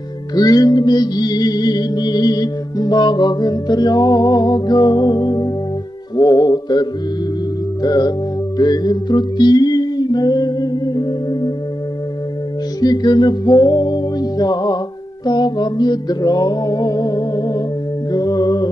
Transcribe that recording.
Când mi-e inima întreagă, hotărâtă pentru Tine, și când voia Ta mi-e dragă.